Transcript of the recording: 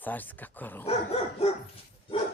Царська корона.